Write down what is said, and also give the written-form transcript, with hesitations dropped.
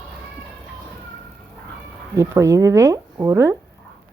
இப்போ இதுவே ஒரு.